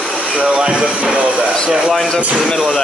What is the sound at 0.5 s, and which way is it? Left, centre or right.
Speech, right.